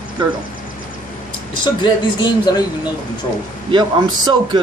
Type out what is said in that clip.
There we go. You're so good at these games, I don't even know the control. Yep, I'm so good.